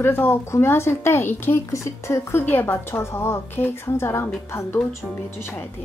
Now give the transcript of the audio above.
그래서 구매하실 때 이 케이크 시트 크기에 맞춰서 케이크 상자랑 밑판도 준비해 주셔야 돼요.